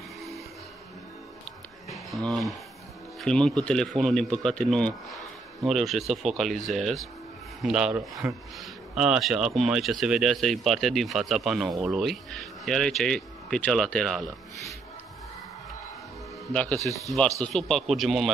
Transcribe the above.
Filmând cu telefonul, din păcate nu reușesc să focalizez, dar așa, acum aici se vede, asta e partea din fața panoului, iar aici e pe cea laterală. Dacă se varsă supa, curge mult mai